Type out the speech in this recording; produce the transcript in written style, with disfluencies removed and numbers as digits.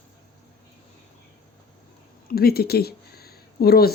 Дивіться, який у.